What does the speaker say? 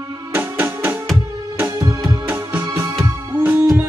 (no speech)